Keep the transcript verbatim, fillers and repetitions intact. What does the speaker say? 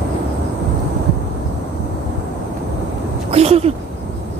Keluar, keluar, keluar.